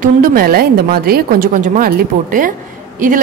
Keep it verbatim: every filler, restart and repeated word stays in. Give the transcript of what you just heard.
துண்டு மேலே இந்த மாதிரி கொஞ்சம் கொஞ்சமாக அள்ளி போட்டு இதில்.